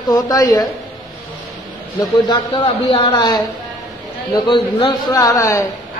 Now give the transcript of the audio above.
तो होता ही है, न कोई डॉक्टर अभी आ रहा है, न कोई नर्स आ रहा है।